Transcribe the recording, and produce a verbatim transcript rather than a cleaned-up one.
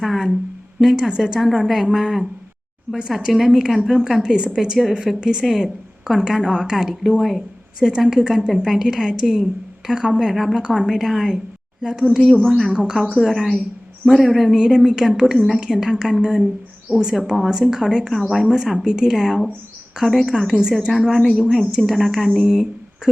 ซาน เนื่องจากเซียวจ้านร้อนแรงมาก บริษัทจึงได้มีการเพิ่มการผลิต special effect พิเศษ ก่อนการออกอากาศอีกด้วย เซียวจ้านคือการเปลี่ยนแปลงที่แท้จริง ถ้าเขาแบกรับละครไม่ได้ แล้วทุนที่อยู่เบื้องหลังของเขาคืออะไร เมื่อเร็วๆนี้ได้มีการพูดถึงนักเขียนทางการเงิน อูเสี่ยวปอ ซึ่งเขาได้กล่าวไว้เมื่อ สาม ปีที่แล้ว เขาได้กล่าวถึงเซียวจ้านว่าในยุคแห่งจินตนาการนี้